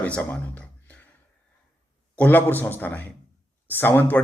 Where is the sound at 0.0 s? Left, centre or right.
Left.